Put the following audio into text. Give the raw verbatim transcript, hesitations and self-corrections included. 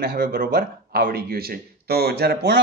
હવે બરોબર આવડી ગયું છે. તો જ્યારે પૂર્ણ.